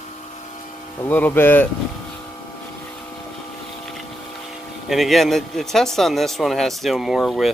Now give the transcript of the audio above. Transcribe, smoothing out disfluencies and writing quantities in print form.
A little bit. And again, the test on this one has to do more with